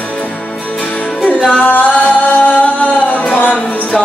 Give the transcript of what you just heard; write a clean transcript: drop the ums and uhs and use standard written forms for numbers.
Love one's gone.